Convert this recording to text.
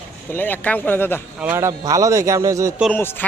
তাহলে এক কাম করে দাদা, আমার একটা ভালো দেখে আপনি যদি তরমুজ।